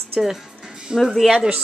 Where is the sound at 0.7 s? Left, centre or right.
Centre.